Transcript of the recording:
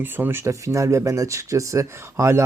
Sonuçta final ve ben açıkçası hala